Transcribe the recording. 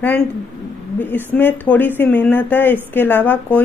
Friend, इसमें थोड़ी सी मेहनत है, इसके अलावा कोई।